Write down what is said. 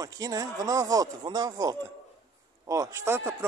Aqui, né? Vamos dar uma volta, vamos dar uma volta. Ó, a estrada tá pronta.